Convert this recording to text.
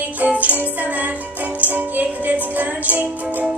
Qui fut sa mère, qui écoutait du country.